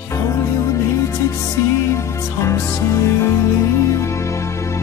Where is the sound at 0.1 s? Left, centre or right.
Left.